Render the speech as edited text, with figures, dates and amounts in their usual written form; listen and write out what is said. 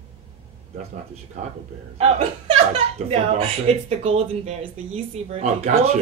That's not the Chicago Bears. Oh. Like the No, football team? It's the Golden Bears, the UC Berkeley Oh, gotcha.